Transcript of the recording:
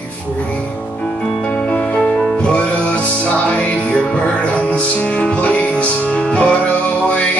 Free. Put aside your burdens, please put away.